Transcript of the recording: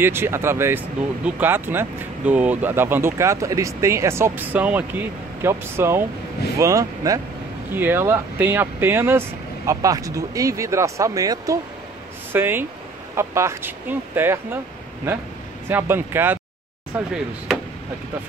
Fiat, através do Ducato, né? Da Van Ducato, eles têm essa opção aqui, que é a opção van, né? Que ela tem apenas a parte do envidraçamento, sem a parte interna, né? Sem a bancada dos passageiros. Aqui tá.